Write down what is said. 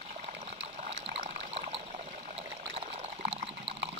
(no speech)